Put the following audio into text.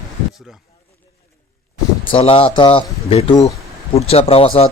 चला, आता भेटू पुढच्या प्रवासात.